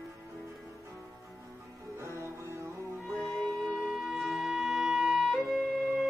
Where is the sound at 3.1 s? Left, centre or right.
Centre.